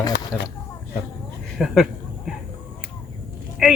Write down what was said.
এই।